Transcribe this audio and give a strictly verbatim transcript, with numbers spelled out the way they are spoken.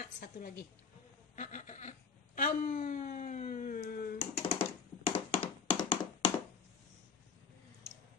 Satu lagi. Ah, ah, ah, ah. Um.